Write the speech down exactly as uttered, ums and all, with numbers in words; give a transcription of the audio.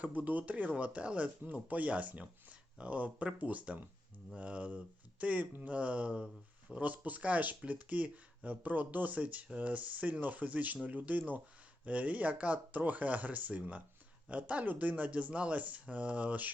Буду утрирувати, але, ну, поясню. Припустим, ти розпускаєш плітки про досить сильно фізичну людину, яка трохи агресивна. Та людина дізналась, що